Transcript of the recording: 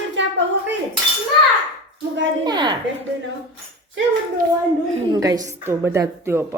ચા પાવો કઈ હું ગાય દઈને ભેંસ દઈને આવું. ગાઈસ, તો બધા.